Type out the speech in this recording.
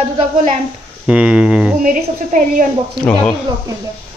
दूँ आपको लैंप, वो मेरी सबसे पहली अनबॉक्सिंग थी आपके ब्लॉग के अंदर।